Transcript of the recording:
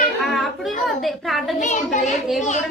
అప్పుడు ప్రార్థన చేసుకుంటారు. ఏవి కూడా.